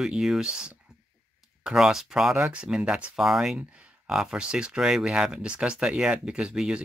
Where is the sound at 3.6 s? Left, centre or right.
Centre.